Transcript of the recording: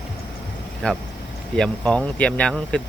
ครับ เตรียมของเตรียมหยังขึ้น